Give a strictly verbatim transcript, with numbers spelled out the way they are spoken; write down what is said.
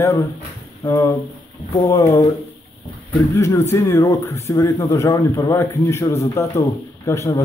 Po približni oceni, Rok, si verjetno državni prvak, ni še rezultatov, kakšna je